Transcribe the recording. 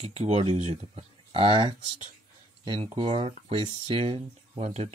কি কি word use হতে পারে? Asked, enquired, question, wanted.